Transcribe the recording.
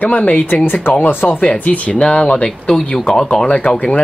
咁喺未正式講個 software 之前呢，我哋都要講一講咧，究竟咧。